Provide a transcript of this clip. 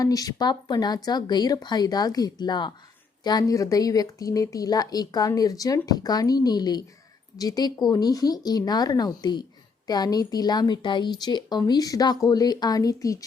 निष्पापपणाचा गैरफायदा घेतला. त्या निर्दयी व्यक्तीने तिला एका निर्जन ठिकाणी नेले, जिथे कोणीही येणार नव्हते. त्याने तिला मिठाईचे आमिष दाखवले आणि तिच्या.